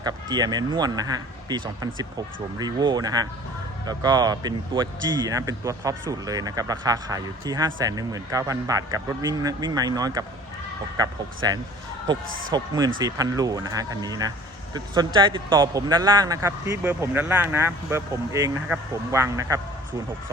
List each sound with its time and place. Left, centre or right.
0.0 s speech: centre
11.4 s speech: centre